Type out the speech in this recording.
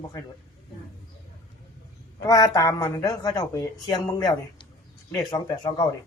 บ่ค่อยหลุด เพราะว่าตามมันเด้อ เขาเจ้าไปเสี่ยงเบิ่งแล้วนี่ เลข 28 29 นี่